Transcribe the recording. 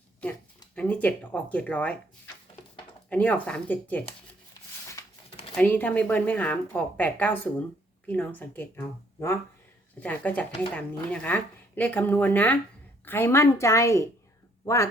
เนี่ย อันนี้7ออก700อันนี้ออก377อันนี้ถ้าไม่เบิ้ลไม่หามออก890พี่น้องสังเกตเอาเนาะอาจารย์ก็จัดให้ตามนี้นะคะ เลขคำนวณนะ ใครมั่นใจ ว่า